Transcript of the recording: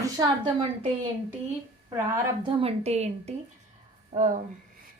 పురుషార్థం అంటే ఏంటి, ప్రారబ్ధం అంటే ఏంటి?